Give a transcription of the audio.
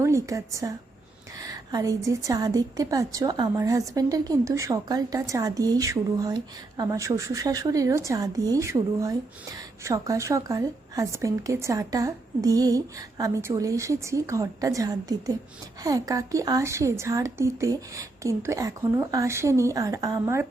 Liquor চা। আর এই যে চা দেখতে পাচ্ছ, আমার হাজব্যান্ডের কিন্তু সকালটা চা দিয়েই শুরু হয়, আমার শ্বশুর শাশুড়িরও চা দিয়েই শুরু হয়। সকাল সকাল হাজব্যান্ডকে চাটা দিয়েই আমি চলে এসেছি ঘরটা ঝাড় দিতে। হ্যাঁ, কাকি আসে ঝাড় দিতে, কিন্তু এখনও আসেনি। আর আমার